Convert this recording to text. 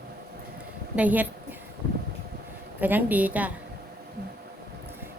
ได้เฮ็ด ก็ยังดีจ้ะ